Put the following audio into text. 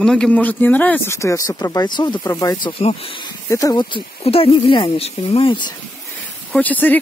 Многим может не нравиться, что я все про бойцов да про бойцов, но это вот куда ни глянешь, понимаете? Хочется.